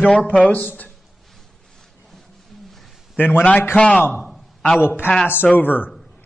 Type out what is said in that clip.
Doorpost. Then when I come, I will pass over.